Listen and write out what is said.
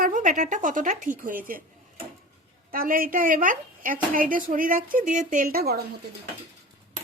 পারবো ব্যাটারটা কতটা ঠিক হয়েছে। তাহলে এটা এবার এক সাইডে সরিয়ে রাখছি, দিয়ে তেলটা গরম হতে দিচ্ছি।